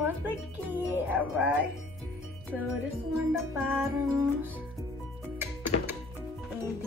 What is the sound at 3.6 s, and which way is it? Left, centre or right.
Speech, centre.